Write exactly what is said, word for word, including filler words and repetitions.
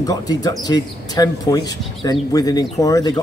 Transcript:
Got deducted ten points, then with an inquiry they got.